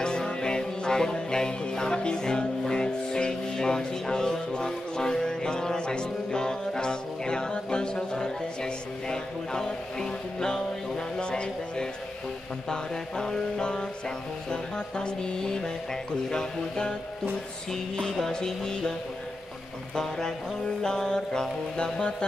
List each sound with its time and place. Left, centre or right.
0.0 s music: left
11.1 s mantra: left
12.6 s music: centre
18.3 s mantra: centre
20.0 s music: centre
20.8 s mantra: centre